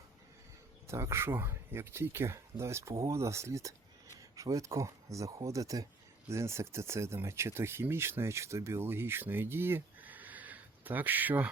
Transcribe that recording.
Так що, як тільки дасть погода, слід швидко заходити з інсектицидами, чи то хімічної, чи то біологічної дії. Так що.